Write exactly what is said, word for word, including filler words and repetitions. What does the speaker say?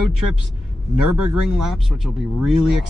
Road trips, Nürburgring laps, which will be really exciting.